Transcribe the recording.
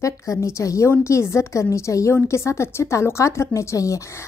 करनी चाहिए, उनकी इज़्ज़त करनी चाहिए, उनके साथ अच्छे ताल्लुकात रखने चाहिए।